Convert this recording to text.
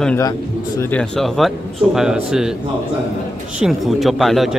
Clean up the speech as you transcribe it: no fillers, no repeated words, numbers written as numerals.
站10点12分，出发的是幸福900乐。